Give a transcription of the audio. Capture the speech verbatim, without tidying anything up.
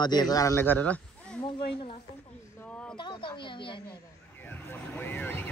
नदिएको कारणले गरेर। म गइनँ लास्ट टाइम।